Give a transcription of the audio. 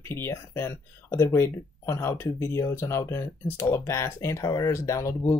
PDF and other great on how to videos on how to install Avast antivirus, download Google.